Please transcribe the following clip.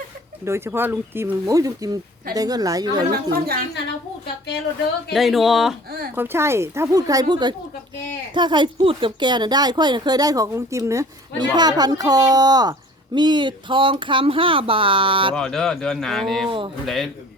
โดยเฉพาะลุงจิมโอ้ยลุงจิมได้เงินหลายอยู่แล้วลุงจิม จริงนะเราพูดกับแกโรเดอร์แก ได้หนัวความใช่ ถ้าพูดใครพูดกับ พูดกับแก ถ้าใครพูดกับแกน่ะได้ค่อยน่ะเคยได้ของลุงจิมเนะมีผ้าพันคอ มีทองคำ5 บาท เดี๋ยวเด้อเดือนหน้านี่ โอ้ ผู้ใด